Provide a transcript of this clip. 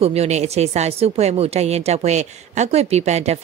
ကူမြို့နယ်အခြေစိုက်စုဖွဲ့မှုတပ်ရင်းတပ်ဖွဲ့ Equip People Defense။